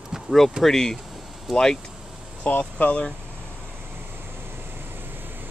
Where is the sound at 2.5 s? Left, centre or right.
Left.